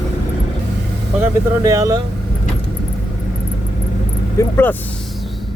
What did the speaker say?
बघा मित्रांनो, हे आलं पिंपळस.